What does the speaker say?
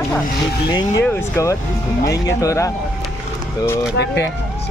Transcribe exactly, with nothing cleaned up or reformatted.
निकलेंगे, उसके बाद घूमेंगे थोड़ा, तो देखते हैं।